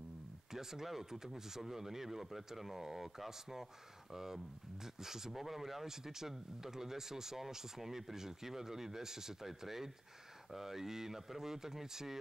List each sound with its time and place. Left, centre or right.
0.5 s speech: centre